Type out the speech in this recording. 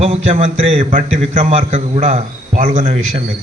ఉప ముఖ్యమంత్రి భట్టి విక్రమార్క కూడా పాల్గొన్న విషయం మీకు.